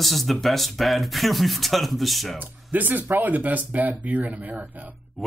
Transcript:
This is the best bad beer we've done on the show. This is probably the best bad beer in America.